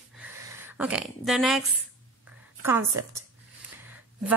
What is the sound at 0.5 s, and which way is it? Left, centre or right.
Speech, centre.